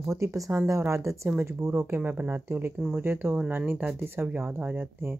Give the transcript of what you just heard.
बहुत ही पसंद है और आदत से मजबूर होकर मैं बनाती हूँ, लेकिन मुझे तो नानी दादी सब याद आ जाते हैं।